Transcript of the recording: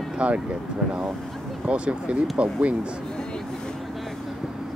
Target right now. Cosi and Filippo wings.